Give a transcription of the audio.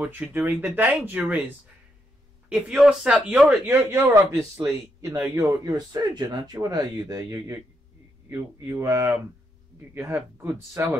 What you're doing. The danger is, if you're obviously, you know, you're a surgeon, aren't you? What are you there? You have good salary.